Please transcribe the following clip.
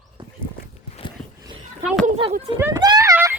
방송사고 치른다!